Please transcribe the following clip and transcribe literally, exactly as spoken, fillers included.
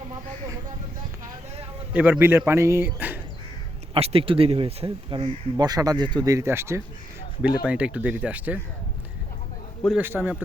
এবার বিলের পানি আসতে একটু দেরি হয়েছে, কারণ বর্ষাটা যেহেতু দেরিতে আসছে, বিলের পানিটা একটু দেরিতে আসছে। পরিবেশটা আমি আপনাদের।